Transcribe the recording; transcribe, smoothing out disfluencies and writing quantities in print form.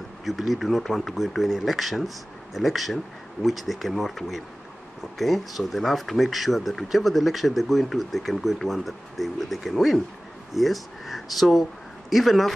Jubilee do not want to go into any election which they cannot win. Okay, so they'll have to make sure that whichever the election they go into, they can go into one that they can win. Yes. So even after